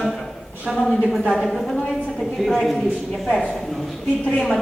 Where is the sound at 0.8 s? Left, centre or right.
Centre.